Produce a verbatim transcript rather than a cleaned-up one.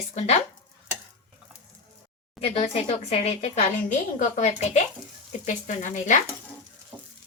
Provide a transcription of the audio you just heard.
వేసుకుందాం. ఇంకా దోశ అయితే ఒక సైడ్ అయితే కాలింది, ఇంకొక వైపు అయితే తిప్పేస్తున్నాను ఇలా.